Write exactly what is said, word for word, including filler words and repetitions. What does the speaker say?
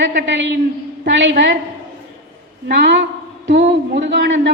அறக்கட்டளையின் தலைவர் நா. து. முருகானந்தம்.